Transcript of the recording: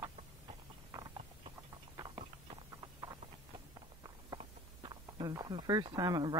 This is the first time I've